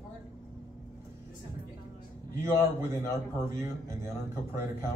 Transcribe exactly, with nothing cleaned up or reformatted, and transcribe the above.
Park? This is ridiculous. You are within our purview in the unincorporated county.